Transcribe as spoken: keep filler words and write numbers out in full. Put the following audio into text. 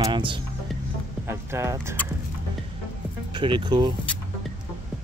Plants like that. Pretty cool.